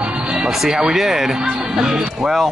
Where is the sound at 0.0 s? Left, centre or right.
Right.